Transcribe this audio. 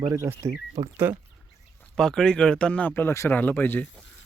बरेच असते, फक्त पाकळी गळताना आपलं लक्ष राहिलं पाहिजे.